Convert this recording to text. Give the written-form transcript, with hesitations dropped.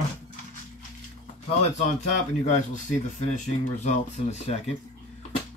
Pellets on top, and you guys will see the finishing results in a second.